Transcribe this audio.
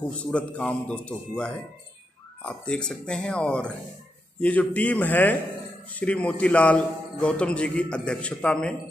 खूबसूरत काम दोस्तों हुआ है, आप देख सकते हैं। और ये जो टीम है श्री मोतीलाल गौतम जी की अध्यक्षता में।